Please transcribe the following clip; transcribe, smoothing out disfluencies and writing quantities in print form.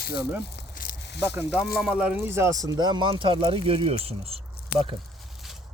Bakın damlamaların hizasında mantarları görüyorsunuz. Bakın.